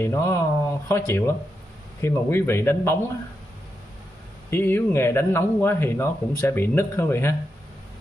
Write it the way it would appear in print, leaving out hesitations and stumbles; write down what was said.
Nó khó chịu lắm. Khi mà quý vị đánh bóng á, yếu yếu nghề đánh nóng quá thì nó cũng sẽ bị nứt hả quý vị ha.